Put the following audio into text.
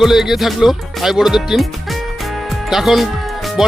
গোলে এগিয়ে থাকলো আইবড়োদের টিম। এখন।